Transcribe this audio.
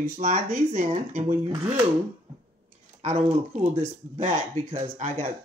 You slide these in, and when you do, I don't want to pull this back because I got